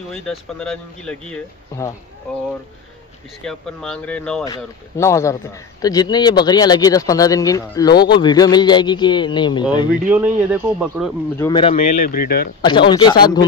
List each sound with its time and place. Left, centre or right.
0.1 s speech: centre
3.4 s a man's voice: centre
10.0 s a man's voice: centre
11.3 s speech: centre; by 12.4 s left
12.6 s a man's voice: centre